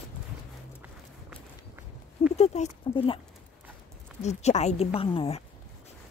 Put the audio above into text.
Dito tayo sa kabila. Jijay di Banger.